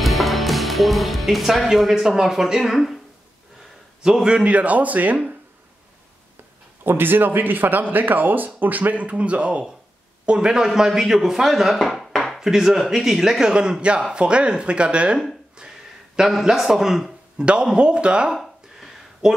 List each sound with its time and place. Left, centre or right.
0.0 s speech: centre
4.0 s a man's voice: centre; by 5.2 s right
6.8 s a man's voice: right; by 11.8 s centre
11.8 s dishes: centre
12.4 s a man's voice: centre
16.2 s a man's voice: centre
17.5 s a man's voice: centre
18.3 s a sound: centre